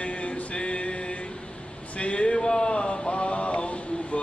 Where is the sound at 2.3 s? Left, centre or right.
Left.